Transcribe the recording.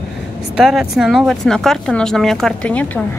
Старая цена, новая цена. Карта нужна, у меня карты нету.